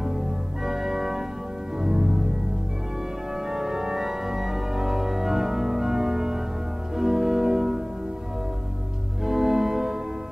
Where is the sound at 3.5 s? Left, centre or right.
Centre.